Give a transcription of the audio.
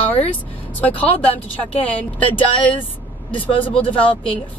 Hours. So I called them to check in that does disposable developing.